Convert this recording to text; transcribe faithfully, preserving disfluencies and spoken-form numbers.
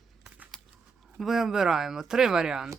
Вибираємо три варіанти.